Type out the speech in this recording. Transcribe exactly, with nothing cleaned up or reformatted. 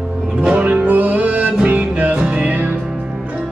And the morning would mean nothing.